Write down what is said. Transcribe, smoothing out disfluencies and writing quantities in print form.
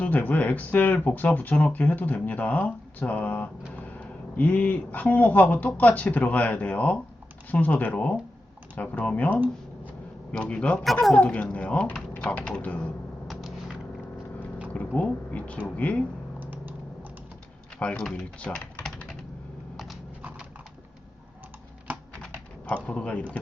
되고요. 엑셀 복사 붙여넣기 해도 됩니다. 자, 이 항목하고 똑같이 들어가야 돼요. 순서대로. 자, 그러면 여기가 바코드겠네요. 바코드. 그리고 이쪽이 발급 일자. 바코드가 이렇게.